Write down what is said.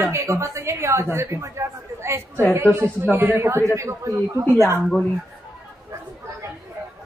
Che ho fatto ieri oggi, il primo giorno. Scusa, ieri, Certo, sì, no, bisogna coprire tutti gli angoli.